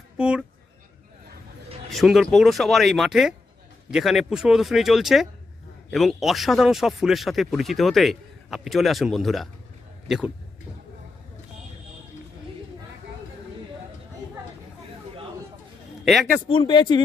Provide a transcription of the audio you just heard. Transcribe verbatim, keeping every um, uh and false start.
পুর সুন্দর পৌরসভার এই মাঠে, যেখানে পুষ্প প্রদর্শনী চলছে এবং অসাধারণ সব ফুলের সাথে পরিচিত হতে আপনি চলে আসুন বন্ধুরা। দেখুন, এই একটা স্পুন পেয়েছি।